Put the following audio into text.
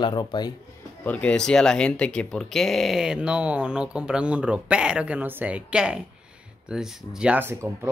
La ropa ahí. Porque decía la gente que por qué no compran un ropero, que no sé qué. Entonces ya se compró.